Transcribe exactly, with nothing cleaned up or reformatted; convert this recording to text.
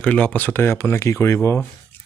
কৰি লোৱাৰ পাছতে আপোনালোকে কি কৰিব?